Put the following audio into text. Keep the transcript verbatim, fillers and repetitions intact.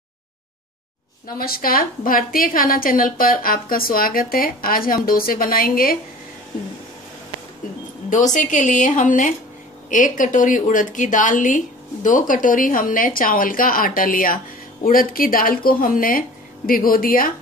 नमस्कार, भारतीय खाना चैनल पर आपका स्वागत है। आज हम डोसे बनाएंगे। डोसे के लिए हमने एक कटोरी उड़द की दाल ली, दो कटोरी हमने चावल का आटा लिया। उड़द की दाल को हमने भिगो दिया।